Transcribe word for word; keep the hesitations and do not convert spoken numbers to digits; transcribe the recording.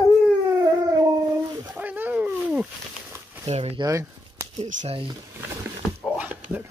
I know. There we go. It's a, oh, look.